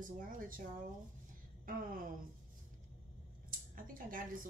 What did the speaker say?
This wallet, y'all. I think I got this.